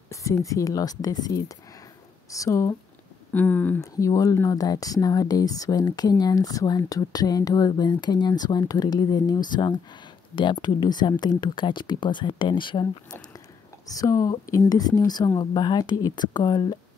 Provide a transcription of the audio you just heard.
since he lost the seat. So you all know that nowadays when Kenyans want to trend or when Kenyans want to release a new song, they have to do something to catch people's attention. So in this new song of Bahati, it's called